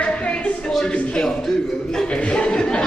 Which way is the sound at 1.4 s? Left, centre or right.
Centre.